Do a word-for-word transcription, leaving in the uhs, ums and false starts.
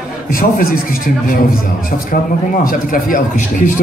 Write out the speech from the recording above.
Ich hoffe, sie ist gestimmt. Ich hoffe es auch. Ich habe es gerade noch gemacht. Ich habe die Klavier aufgestimmt.